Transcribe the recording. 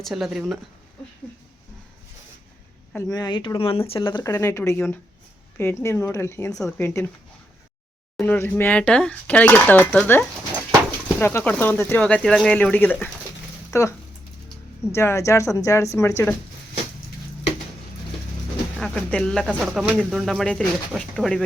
ಚೆಲ್ಲದ್ರಿ ಇವನ್ನ. ಅಲ್ಲಿ ಇಟ್ಬಿಡು ಮನ್ನ, ಚೆಲ್ಲದ್ರ ಕಡೆನೇ ಇಟ್ಬಿಡಿ ಇವನ್ನ. ಪೇಂಟಿನ ನೋಡ್ರಿ ಅಲ್ಲಿ ಏನು ಸದ ಪೇಂಟಿನ ನೋಡ್ರಿ. ಮ್ಯಾಟ ಕೆಳಗಿತ್ತಾವತ್ತದ ರೊಕ್ಕ ಕೊಡ್ತಾವಂತೈತ್ರಿ. ಇವಾಗ ತಿಳಂಗ ಇಲ್ಲಿ ಹುಡುಗಿದ ತಗೋ, ಜಾಡ್ಸನ್ ಜಾಡಿಸಿ ಮಡ್ಚಿಡು. ಆ ಕಡೆದೆಲ್ಲ ಕಸ ಹೊಡ್ಕೊಂಬಂದು ಇಲ್ಲಿ ದುಂಡ ಮಾಡೈತ್ರಿ. ಈಗ ಅಷ್ಟು ಹೊಡಿಬೇಕು.